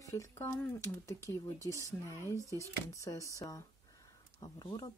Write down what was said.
Туфелька. Вот такие вот Дисней. Здесь принцесса Аврора.